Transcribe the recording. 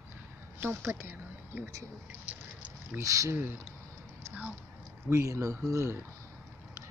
Don't put that on YouTube. We should. No. We in the hood.